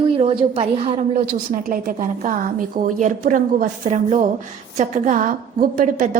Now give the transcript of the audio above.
ఈరోజు పరిహారంలో చూసినట్లయితే కనుక మీకు ఎరుపు రంగు వస్త్రంలో చక్కగా గుప్పెడు పెద్ద